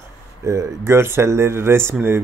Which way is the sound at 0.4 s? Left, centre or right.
Centre.